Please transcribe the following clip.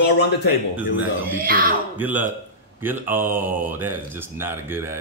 All run the table. This is not gonna be pretty. Good luck. Good. Oh, that is just not a good idea.